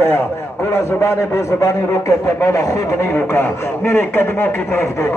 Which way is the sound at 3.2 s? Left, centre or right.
Left.